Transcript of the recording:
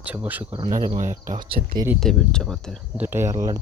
হচ্ছে বশীকরণের এবং একটা হচ্ছে দেরিতে বীর্যপাতের। দুটাই আল্লাহর।